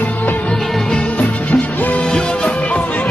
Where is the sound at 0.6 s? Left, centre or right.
Centre.